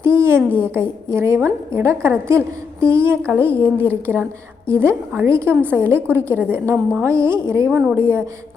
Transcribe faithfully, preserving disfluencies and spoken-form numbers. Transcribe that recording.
தீயேந்திய கை. இறைவன் இடக்கரத்தில் தீய கலை ஏந்தியிருக்கிறான். இது அழிக்கும் செயலை குறிக்கிறது. நம் மாயை இறைவனுடைய.